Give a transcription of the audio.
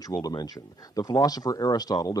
Dimension. The philosopher Aristotle.